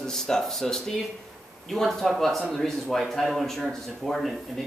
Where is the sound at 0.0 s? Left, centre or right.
Centre.